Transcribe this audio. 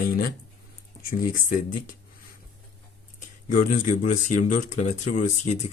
Yine. Çünkü ikisi de dik. Gördüğünüz gibi burası 24 kilometre, burası 7.